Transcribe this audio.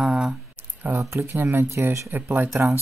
A klikneme tiež Apply.